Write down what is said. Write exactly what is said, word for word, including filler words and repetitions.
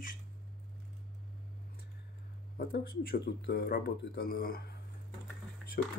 А так все, что тут работает она. Все.